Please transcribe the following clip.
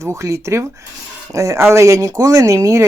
2 літрів. Але я ніколи не міряю.